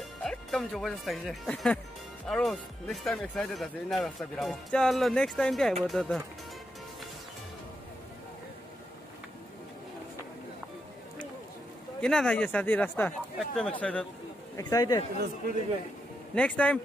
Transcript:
Ekdam jabardast thakise. Aro next time excited ase, ena rasta birabo. Chalo, next time bi ahibo to. Kina thakise sathi rasta? Ekdam excited. Excited? It was pretty good. Next time?